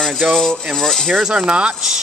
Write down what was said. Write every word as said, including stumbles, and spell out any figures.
We're gonna go and we're, here's our notch.